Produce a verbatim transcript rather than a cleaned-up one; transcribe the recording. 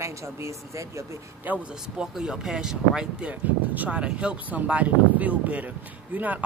Ain't your business. That your that was a spark of your passion right there to try to help somebody to feel better. You're not.